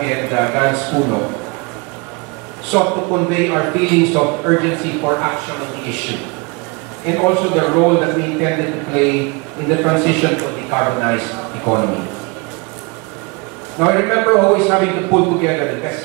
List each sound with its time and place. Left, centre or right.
0.0 s a man's voice: centre
2.7 s a man's voice: centre
7.1 s a man's voice: centre
13.7 s a man's voice: centre